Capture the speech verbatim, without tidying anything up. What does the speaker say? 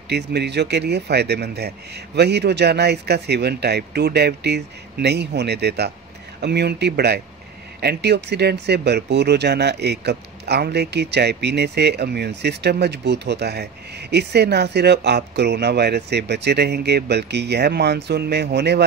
मरीजों के लिए फ़ायदेमंद है। वही रोजाना इसका seven type two diabetes नहीं होने देता। इम्यूनिटी बढ़ाए। एंटीऑक्सीडेंट से भरपूर रोजाना एक कप आंवले की चाय पीने से इम्यून सिस्टम मजबूत होता है। इससे न सिर्फ आप कोरोना वायरस से बचे रहेंगे, बल्कि यह मानसून में होने वाले।